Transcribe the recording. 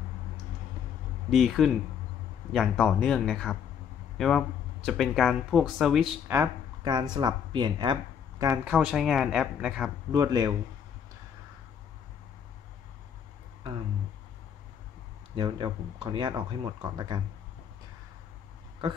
ดีขึ้นอย่างต่อเนื่องนะครับ ไม่ว่าจะเป็นการพวกสวิตช์แอป การสลับเปลี่ยนแอป การเข้าใช้งานแอปนะครับ รวดเร็ว เดี๋ยวผมขออนุญาตออกให้หมดก่อนละกัน ก็